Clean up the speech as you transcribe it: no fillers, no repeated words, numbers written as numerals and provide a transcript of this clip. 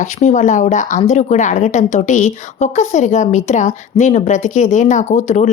లక్ష్మి వాళ్ళ ఆవిడ అందరూ కూడా అడగటంతో ఒక్కసారిగా మిత్ర, నేను బ్రతికేదే నా కూతురు.